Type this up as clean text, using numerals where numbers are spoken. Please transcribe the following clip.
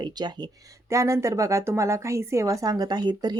आहे. त्यानंतर बघा, तुम्हाला काही सेवा सांगत आहेत तर.